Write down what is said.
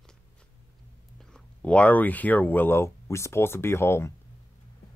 Why are we here, Willow? We're supposed to be home.